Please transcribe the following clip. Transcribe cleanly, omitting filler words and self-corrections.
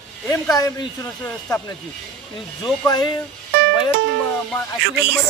M काय insurance व्यवस्थापनाची जो काही मयत ॲक्सिडेंटमध्ये.